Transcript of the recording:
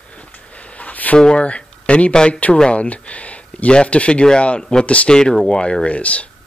For any bike to run, you have to figure out what the stator wire is.